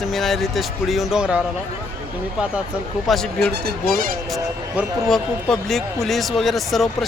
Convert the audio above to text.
मी नाही रितेश पुढे येऊन डोंगरावर आलो. तुम्ही पाहता तर खूप अशी भीड होती, भरपूर भरपूर पब्लिक, पोलीस वगैरे सर्व.